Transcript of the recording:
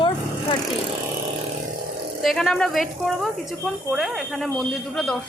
4:30। তো এখানে আমরা ওয়েট করব কিছুক্ষণ করে এখানে মন্দির দুটো দর্শন।